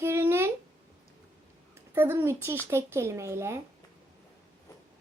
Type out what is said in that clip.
Ürünün tadı müthiş, tek kelimeyle.